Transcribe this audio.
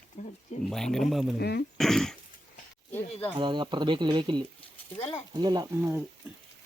ഭയങ്കര പാമ്പ്. അതായത് അപ്പുറത്തെ ബേക്കില്ല, ബേക്കില്ല. ഇതല്ലേ? അല്ലല്ല, അത്.